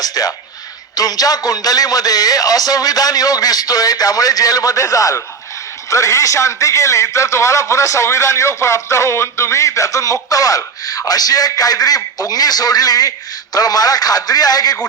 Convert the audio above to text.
असत्या. तुमच्या कुंडलीमध्ये असंविधान योग दिसतोय, त्यामुळे जेलमध्ये जाल. तर ही शांती केली तर तुम्हाला पुन्हा संविधान योग प्राप्त होऊन तुम्ही त्यातून मुक्त व्हाल. अशी एक काहीतरी पुंगी सोडली तर मला खात्री आहे की.